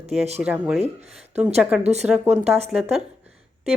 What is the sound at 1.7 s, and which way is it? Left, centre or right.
Speech, centre.